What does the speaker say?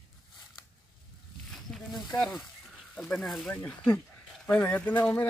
Viene un carro, tal vez no es el dueño. Bueno, ya tenemos, mira.